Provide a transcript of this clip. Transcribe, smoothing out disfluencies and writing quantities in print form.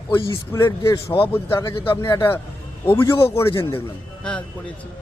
ওই স্কুলের যে সভাপতি, তার কাছে তো আপনি একটা অভিযোগও করেছেন দেখলাম। হ্যাঁ, করেছি।